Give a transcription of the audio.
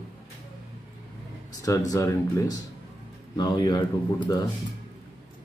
Studs are in place. Now you have to put the